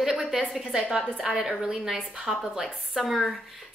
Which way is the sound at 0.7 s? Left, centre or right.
Centre.